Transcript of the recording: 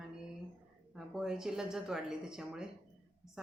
आणि पोह्याची लज्जत वाढली त्याच्यामुळे.